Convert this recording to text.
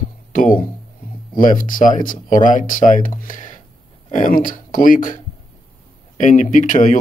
to left side or right side and click any picture you